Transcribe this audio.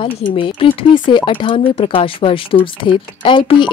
हाल ही में पृथ्वी से 98 प्रकाश वर्ष दूर स्थित LP